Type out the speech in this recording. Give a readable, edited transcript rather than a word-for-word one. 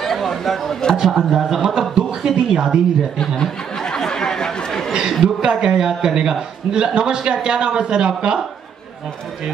अच्छा, अंदाजा, मतलब दुख के दिन याद ही नहीं रहते हैं ना, दुख का क्या याद करने का। नमस्कार, क्या नाम है सर आपका?